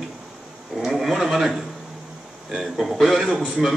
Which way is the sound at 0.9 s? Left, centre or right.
Centre.